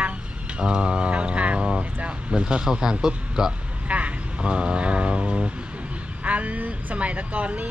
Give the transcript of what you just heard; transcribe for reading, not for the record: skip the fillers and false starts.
อ๋อ เข้าทางเจ้า เหมือนถ้าเข้าทางปุ๊บก็ ค่ะ อ๋อ อันสมัยแต่ก่อนนี